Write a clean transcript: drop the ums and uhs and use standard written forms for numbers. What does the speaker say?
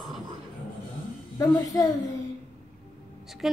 Number 7.